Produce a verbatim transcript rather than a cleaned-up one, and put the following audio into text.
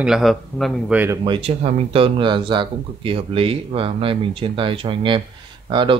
Mình là Hợp, hôm nay mình về được mấy chiếc Hamilton là giá cũng cực kỳ hợp lý và hôm nay mình trên tay cho anh em. À, đầu.